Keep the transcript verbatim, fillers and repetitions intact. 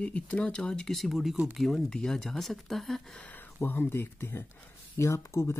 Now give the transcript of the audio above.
इतना चार्ज किसी बॉडी को गिवन दिया जा सकता है, वह हम देखते हैं। ये आपको बता।